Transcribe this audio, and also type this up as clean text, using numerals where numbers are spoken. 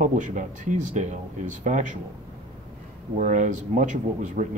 Published about Teasdale is factual, whereas much of what was written